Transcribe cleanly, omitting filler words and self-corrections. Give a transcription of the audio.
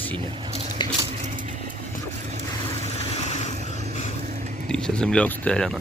Насіння. Дивіться, земля обстеляна.